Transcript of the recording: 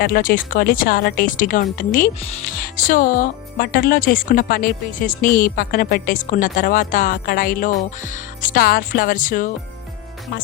బటర్లో చేసుకోవాలి, చాలా టేస్టీగా ఉంటుంది. సో బటర్లో చేసుకున్న పన్నీర్ పీసెస్ని పక్కన పెట్టేసుకున్న తర్వాత కడాయిలో స్టార్ ఫ్లవర్స్,